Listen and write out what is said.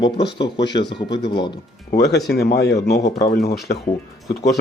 Або просто хоче захопити владу. У Вегасі немає одного правильного шляху. Тут кожен